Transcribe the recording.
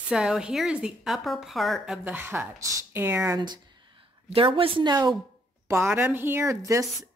So here is the upper part of the hutch, and there was no bottom here. This